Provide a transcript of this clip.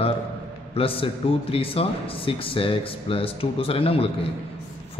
Plus 2 3 are 6x plus 2 2 are என்ன உங்களுக்கு?